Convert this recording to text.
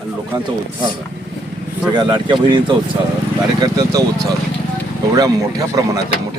आणि लोकांचा उत्साह, सगळ्या लाडक्या बहिणींचा उत्साह, कार्यकर्त्यांचा उत्साह एवढ्या मोठ्या प्रमाणात आहे, मोठ्या.